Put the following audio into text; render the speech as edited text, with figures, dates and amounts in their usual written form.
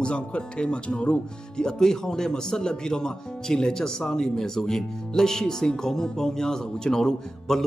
စံခွက်ထဲမှာ ကျွန်တော်တို့ ဒီအသွေးဟောင်းထဲမှာ ဆက်လက်ပြီးတော့မှ ကျင်လည်ကျက်စားနေမယ်ဆိုရင် လက်ရှိစိန်ခေါ်မှုပေါင်းများစွာကို ကျွန်တော်တို့ ဘယ်လို